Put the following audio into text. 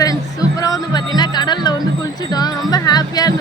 Friends, சூப்பராக வந்து பார்த்தீங்கன்னா கடலில் வந்து குளிச்சுட்டோம். ரொம்ப ஹாப்பியாக இருந்தது.